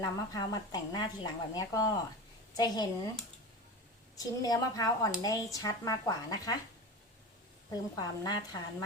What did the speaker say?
นำมะพร้าวมาแต่งหน้าทีหลังแบบนี้ก็จะเห็น ชิ้นเนื้อมะพร้าวอ่อนได้ชัดมากกว่านะคะ เพิ่มความน่าทาน